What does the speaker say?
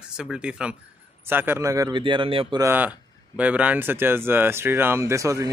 Accessibility from Sakar Nagar, Vidyaranyapura by brands such as Sri Ram. This was